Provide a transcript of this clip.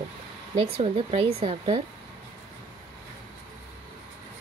Next வந்து price after.